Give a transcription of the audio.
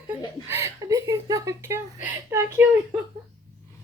อันนี้ตาแก้วตาคิ้วอยู่